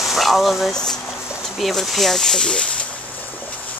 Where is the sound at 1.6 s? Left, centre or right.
Centre.